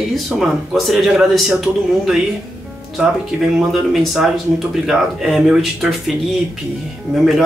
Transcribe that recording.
É isso, mano. Gostaria de agradecer a todo mundo aí, sabe, que vem me mandando mensagens, muito obrigado. Meu editor Felipe, meu melhor